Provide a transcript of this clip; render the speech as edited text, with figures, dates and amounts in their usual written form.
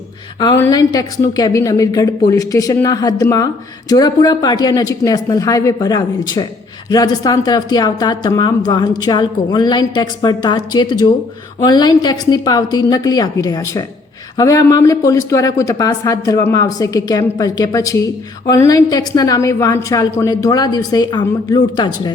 આ online ટેક્સનું cabin Amirgadh police સ્ટેશનના હદમાં જોરાપુરા પાટિયા નજીક નેશનલ હાઈવે પર આવેલ છે. રાજસ્થાન તરફથી આવતા તમામ વાહન ચાલકો ઓનલાઈન ટેક્સ ભરતા ચેતજો, ઓનલાઈન ટેક્સની પાવતી નકલી આપી રહ્યા છે. હવે આ મામલે પોલીસ દ્વારા કોઈ તપાસ હાથ ધરવામાં આવશે કે કેમ, કે પછી ઓનલાઈન ટેક્સના નામે વાહન ચાલકોને ધોળા દિવસે આમ લૂંટતા જ રહેશે?